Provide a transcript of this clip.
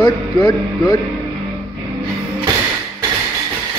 Good, good, good.